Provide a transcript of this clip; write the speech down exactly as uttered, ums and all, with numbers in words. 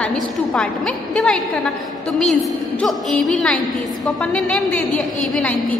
Means two part में divide करना। तो मीन्स जो A B line थी इसको अपन ने नेम दे दिया A B line थी।